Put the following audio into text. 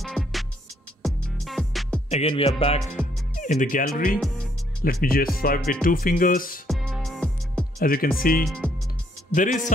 Again, we are back in the gallery. Let me just swipe with two fingers. As you can see, there is